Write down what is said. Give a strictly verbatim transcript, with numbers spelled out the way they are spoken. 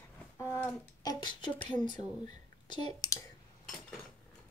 Um, extra pencils. Check.